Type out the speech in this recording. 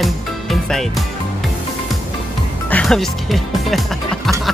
Inside. I'm just kidding.